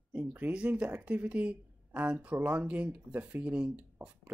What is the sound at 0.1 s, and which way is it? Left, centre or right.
Speech, right.